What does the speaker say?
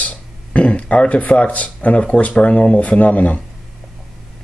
artifacts, and of course paranormal phenomena.